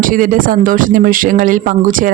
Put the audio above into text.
ജംഷീദിന്റെ സന്തോഷ നിമിഷങ്ങളിൽ പങ്കുചേരാൻ.